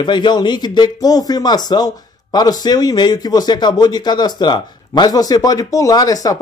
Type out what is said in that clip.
Vai enviar um link de confirmação para o seu e-mail que você acabou de cadastrar. Mas você pode pular essa